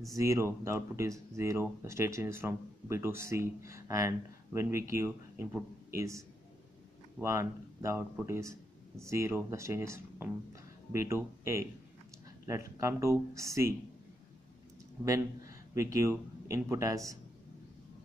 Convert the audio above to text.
0, the output is 0, the state changes from B to C. And when we give input is 1, the output is 0, the changes from B to A. Let's come to C. When we give input as